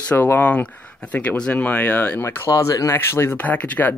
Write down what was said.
So long. I think it was in my closet, and actually the package got